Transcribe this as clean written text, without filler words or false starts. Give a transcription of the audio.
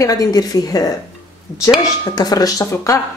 غادي ندير فيه الدجاج هكا فرشته في القاع.